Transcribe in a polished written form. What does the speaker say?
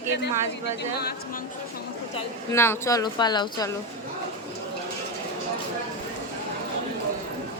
মাছ বাজার। মাছ মাংস সমস্ত চারিদিকে। নাও চলো, পালাও, চলো।